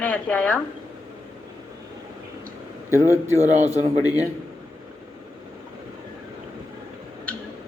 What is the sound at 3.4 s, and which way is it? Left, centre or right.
Speech, right.